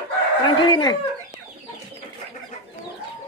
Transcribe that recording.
Kurang jeli nih.